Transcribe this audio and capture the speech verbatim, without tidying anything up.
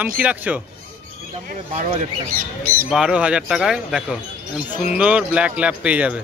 দাম কি রাখছো? বারো হাজার টাকা। বারো হাজার টাকায় দেখো সুন্দর ব্ল্যাক ল্যাব পেয়ে যাবে।